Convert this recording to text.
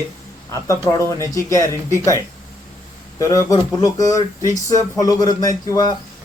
आता फ्रॉड होण्याची गॅरंटी काय? तर भरपूर लोक ट्रिक्स फॉलो करत नाहीत किंवा.